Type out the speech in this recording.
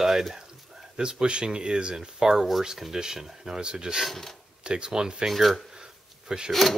Side, this bushing is in far worse condition. Notice it just takes one finger, push it.